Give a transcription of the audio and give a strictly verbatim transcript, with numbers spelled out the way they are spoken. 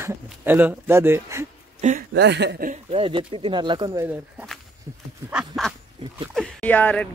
Hello ದಾದೆ ಜೆತ್ತಿ ತಿನ್ನಾರ ಲಕೊಂದ್ ಬೈದಾರ್. We are at.